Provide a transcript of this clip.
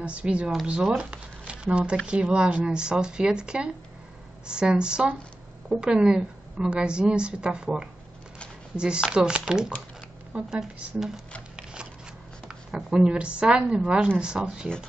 У нас видеообзор на вот такие влажные салфетки Senso, купленные в магазине Светофор. Здесь 100 штук, вот написано. Так, универсальные влажные салфетки.